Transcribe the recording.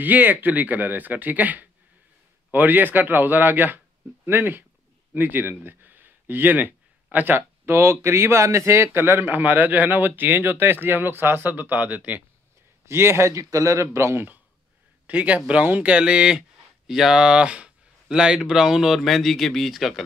ये actually colour है इसका, ठीक है। और ये इसका ट्राउज़र आ गया, नहीं नहीं नीचे रहने दे, ये नहीं। अच्छा, तो करीब आने से कलर हमारा जो है ना वो चेंज होता है, इसलिए हम लोग साथ साथ बता देते हैं। ये है जी कलर ब्राउन, ठीक है, ब्राउन कह ले या लाइट ब्राउन और मेहंदी के बीच का कलर।